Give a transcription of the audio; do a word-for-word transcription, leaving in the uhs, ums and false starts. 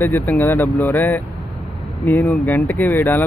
జీతం కదా డబ్బులు. రే నేను గంటకి వెయ్యి డాలర్లు.